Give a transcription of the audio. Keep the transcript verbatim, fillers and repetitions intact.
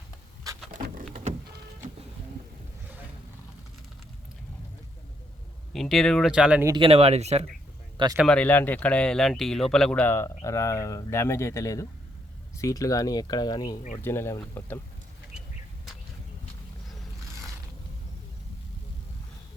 Interior కూడా చాలా నీట్గానే వాడేది సార్ కస్టమర్. ఎలాంటి ఎక్కడ ఎలాంటి లోపల కూడా రా డ్యామేజ్ అయితే లేదు. సీట్లు కానీ ఎక్కడ కానీ ఒరిజినల్ ఉంది మొత్తం.